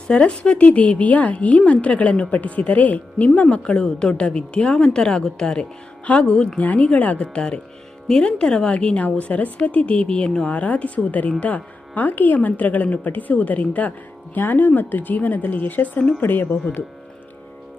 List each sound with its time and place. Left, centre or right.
0.1 s a woman's voice: centre
6.7 s speech: left
8.0 s speech: centre; by 16.2 s left
16.2 s speech: left